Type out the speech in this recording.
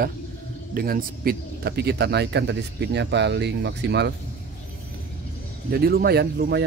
Dengan speed, tapi kita naikkan tadi speednya paling maksimal. Jadi lumayan.